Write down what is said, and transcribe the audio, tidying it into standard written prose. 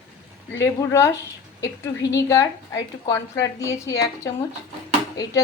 লেবুর রস, একটু ভিনিগার আর একটু কর্নফ্লাওয়ার দিয়েছি 1 চামচ। এইটা।